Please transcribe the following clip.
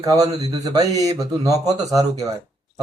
ખાવાનું દીધું છે ભાઈ, એ બધું ન ખો તો સારું કહેવાય.